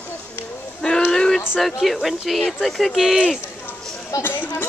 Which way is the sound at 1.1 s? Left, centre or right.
Centre.